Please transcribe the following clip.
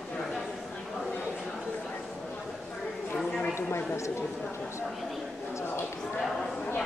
I'm going to do my best to take pictures. That's all I can.